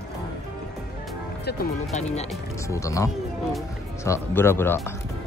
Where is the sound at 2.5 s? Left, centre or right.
Centre.